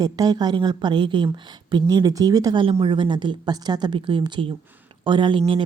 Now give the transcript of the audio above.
തെറ്റായ കാര്യങ്ങൾ പറയുകയും പിന്നീട് ജീവിതകാലം മുഴുവൻ അതിൽ പശ്ചാത്തപിക്കുകയും ചെയ്യും. ഒരാൾ ഇങ്ങനെ.